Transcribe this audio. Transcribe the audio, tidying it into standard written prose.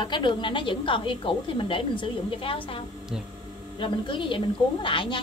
Cái đường này nó vẫn còn y cũ thì mình để mình sử dụng cho cái áo sau. Rồi mình cứ như vậy mình cuốn lại nha.